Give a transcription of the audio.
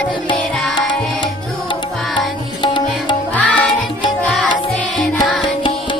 मेरा है तूफानी, मैं हूँ भारत का सेनानी।